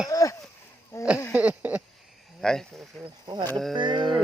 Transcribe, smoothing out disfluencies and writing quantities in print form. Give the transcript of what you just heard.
ไหน